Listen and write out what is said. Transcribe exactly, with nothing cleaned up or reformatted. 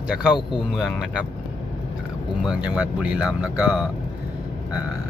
จะเข้าคูเมืองนะครับ คูเมืองจังหวัดบุรีรัมย์แล้วก็